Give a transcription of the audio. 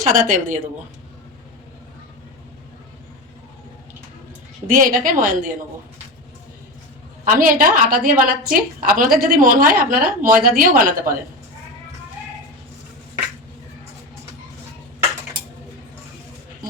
সাদা তেল দিয়ে দেবো। দিয়ে এটাকে ময়ান দিয়ে নেবো। আমি এটা আটা দিয়ে বানাচ্ছি, আপনাদের যদি মন হয় আপনারা ময়দা দিয়েও বানাতে পারেন।